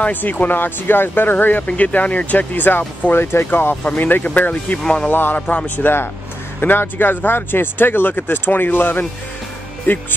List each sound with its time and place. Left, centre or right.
0.0 s speech: left
1.7 s speech: left
4.0 s speech: left